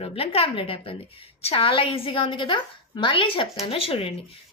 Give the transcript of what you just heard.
Problem complete అయిపోయింది. చాలా ఈజీగా ఉంది కదా, మళ్ళీ చెప్తాను చూడండి.